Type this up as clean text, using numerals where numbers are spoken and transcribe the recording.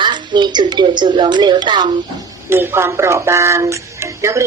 มีจุดเดือดจุดหลอมเหลวต่ำ มีความเปราะบาง นัก